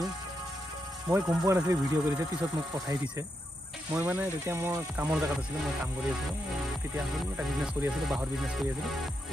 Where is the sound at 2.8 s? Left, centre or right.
Centre.